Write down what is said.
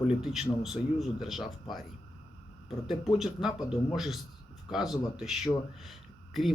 Політичного союзу держав парій. Проте почерк нападу може вказувати, що крім